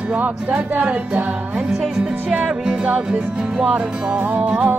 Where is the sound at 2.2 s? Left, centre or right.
Right.